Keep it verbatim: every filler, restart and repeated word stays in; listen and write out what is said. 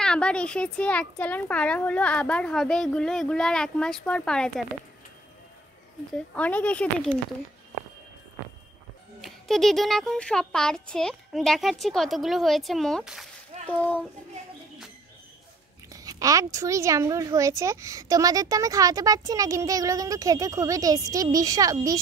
আবার এসেছে, এক চালান পাড়া হলো, আবার হবে এগুলো, এগুলো আর এক মাস পর পারা যাবে। অনেক এসেছে কিন্তু। তো দিদুন এখন সব পারছে, আমি দেখাচ্ছি কতগুলো হয়েছে মোট। তো এক ঝুড়ি জামরুল হয়েছে। তোমাদের তো আমি খাওয়াতে পারছি না, কিন্তু এগুলো কিন্তু খেতে খুবই টেস্টি।